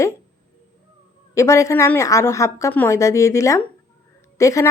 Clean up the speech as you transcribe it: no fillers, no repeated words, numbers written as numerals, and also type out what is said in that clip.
এবার এখানে আমি আরও হাফ কাপ ময়দা দিয়ে দিলাম। তো এখানে